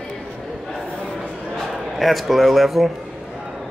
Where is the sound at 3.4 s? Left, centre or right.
Centre.